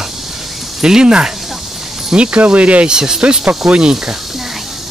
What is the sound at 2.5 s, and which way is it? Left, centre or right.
Speech, right.